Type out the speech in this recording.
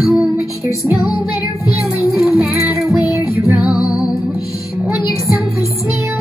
Home, there's no better feeling no matter where you roam. When you're someplace new.